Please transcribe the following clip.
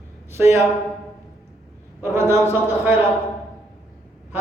সিয়াম, তারপরে দান, সাদকা, খায়রাত।